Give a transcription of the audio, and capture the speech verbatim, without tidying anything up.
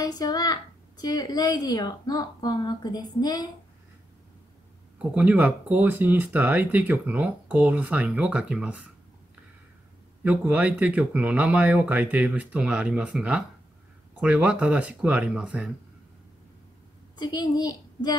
最初は To Radio の項目ですね。ここには交信した相手局のコールサインを書きます。よく相手局の名前を書いている人がありますが、これは正しくありません。次に、じゃ